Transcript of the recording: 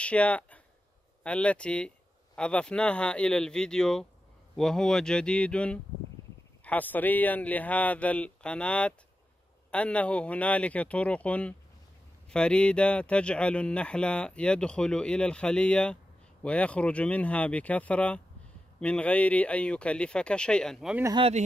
الأشياء التي أضفناها إلى الفيديو وهو جديد حصريا لهذا القناة، أنه هنالك طرق فريدة تجعل النحل يدخل إلى الخلية ويخرج منها بكثرة من غير أن يكلفك شيئا. ومن هذه.